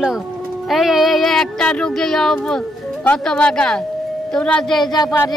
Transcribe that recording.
এই একটা রুগী হতভাগা, তোরা যে যা পারে।